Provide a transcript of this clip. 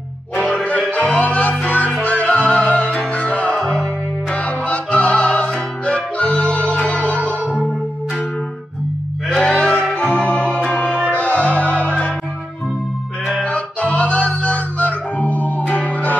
Porque toda su esperanza la mataste tú. Perdura, pero toda su amargura.